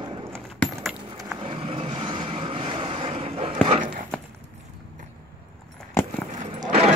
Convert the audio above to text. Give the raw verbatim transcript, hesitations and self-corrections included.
All right.